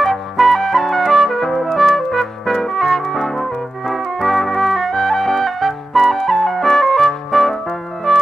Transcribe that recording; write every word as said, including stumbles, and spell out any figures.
(no speech)